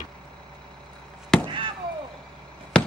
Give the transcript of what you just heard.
Bravo!